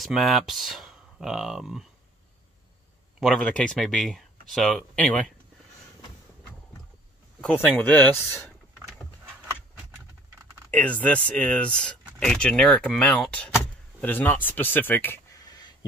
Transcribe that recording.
Maps, whatever the case may be. So anyway, cool thing with this is this is a generic mount that is not specific.